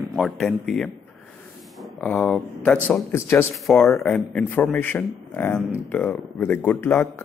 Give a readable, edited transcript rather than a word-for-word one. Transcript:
Or 10 p.m. That's all. It's just for an information and with a good luck.